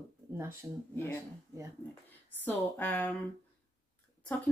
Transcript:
National, yeah. So talking.